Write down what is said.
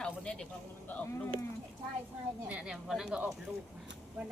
วันเนี้ยเดี๋ยวพอมันก็ออกลูก ใช่ใช่เนี่ย เนี่ยวันนั้นก็ออกลูก วัน